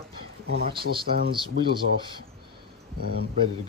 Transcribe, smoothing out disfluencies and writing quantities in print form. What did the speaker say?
On axle stands, wheels off, ready to